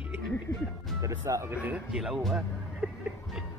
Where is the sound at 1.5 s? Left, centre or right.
Centre.